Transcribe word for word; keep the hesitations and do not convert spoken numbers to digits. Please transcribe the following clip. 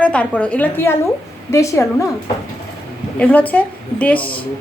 তারপরে এগুলো কি আলু? দেশি আলু না? এগুলো হচ্ছে দেশ।